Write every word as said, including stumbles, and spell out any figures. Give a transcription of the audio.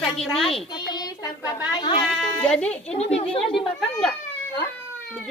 Gini. Tanpa bayar. Jadi ini bijinya dimakan nggak?